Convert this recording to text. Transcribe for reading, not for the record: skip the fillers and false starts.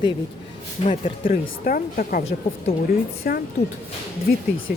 9 метр 300, така вже повторюється. Тут 2000.